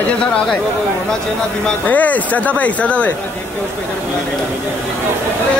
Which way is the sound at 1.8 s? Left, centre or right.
Left.